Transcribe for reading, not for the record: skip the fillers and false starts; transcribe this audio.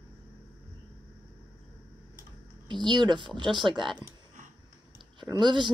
Beautiful, just like that. So we're going to move his